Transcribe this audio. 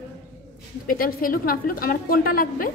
Petal ফেলুক না ফেলুক, আমার কোনটা লাগবে?